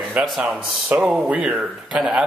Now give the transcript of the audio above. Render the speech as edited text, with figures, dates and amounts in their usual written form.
That sounds so weird. Kind of.